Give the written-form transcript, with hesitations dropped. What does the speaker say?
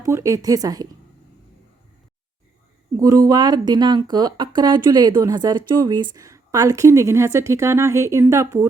येथेच आहे. गुरुवार दिनांक 11 जुलै 2024. पालखी निघण्याचं ठिकाण आहे इंदापूर.